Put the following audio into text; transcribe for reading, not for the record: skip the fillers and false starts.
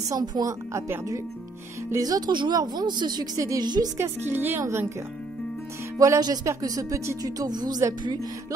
100 points a perdu. Les autres joueurs vont se succéder jusqu'à ce qu'il y ait un vainqueur. Voilà, j'espère que ce petit tuto vous a plu.